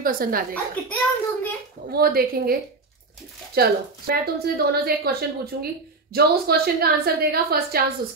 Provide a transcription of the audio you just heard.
पसंद आ जाएगा। और कितने राउंड होंगे? वो देखेंगे। चलो मैं तुमसे दोनों से एक क्वेश्चन पूछूंगी, जो उस क्वेश्चन का आंसर देगा फर्स्ट चांस उसका।